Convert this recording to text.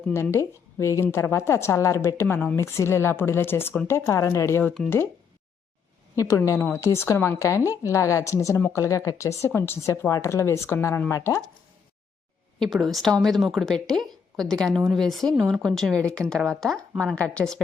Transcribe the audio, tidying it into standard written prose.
అవుతుందండి. వేగిన తర్వాత చల్లారబెట్టి మనం మిక్సీలో ఇలా పొడిలో చేసుకుంటే కారం రెడీ అవుతుంది. ఇప్పుడు నేను తీసుకున్న వంకాయని ఇలాగా చిన్న చిన్న ముక్కలుగా కట్ చేసి కొంచెం సేపు వాటర్లో వేసుకున్నాను అనమాట. ఇప్పుడు స్టవ్ మీద మూకుడు పెట్టి కొద్దిగా నూనె వేసి, నూనె కొంచెం వేడెక్కిన తర్వాత మనం కట్ చేసి